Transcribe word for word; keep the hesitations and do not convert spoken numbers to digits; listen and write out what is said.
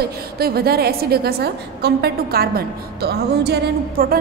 તો એ વધારે એસિડિક હશે compare to carbon. તો હવે હું જ્યારે એનું પ્રોટોન.